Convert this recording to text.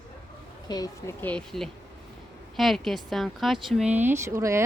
Keyifli keyifli. Herkesten kaçmış oraya.